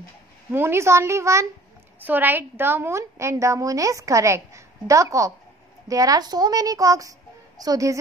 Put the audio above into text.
Moon is only one. So write the moon and the moon is correct. The cock. There are so many cocks. So this